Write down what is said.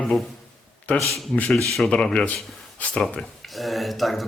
Bo też musieliście odrabiać straty. Tak,